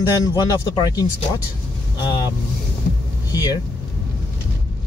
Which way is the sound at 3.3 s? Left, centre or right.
Centre.